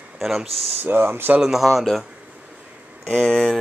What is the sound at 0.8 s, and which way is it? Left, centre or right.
Speech, right.